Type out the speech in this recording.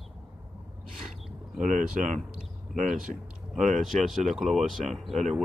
Lele.